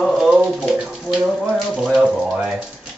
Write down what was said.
Oh boy, oh boy, oh boy, oh boy, oh boy.